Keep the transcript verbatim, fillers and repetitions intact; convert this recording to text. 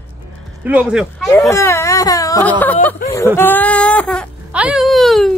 일로 와보세요. 아유.